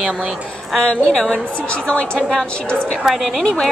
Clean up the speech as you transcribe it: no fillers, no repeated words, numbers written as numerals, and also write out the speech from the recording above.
Family. You know, and since she's only 10 pounds, she just fit right in anywhere.